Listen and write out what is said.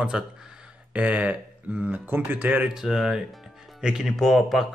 E kompjuterit e keni pa pak.